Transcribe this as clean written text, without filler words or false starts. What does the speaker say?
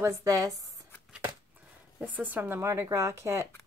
Was this. This is from the Mardi Gras kit.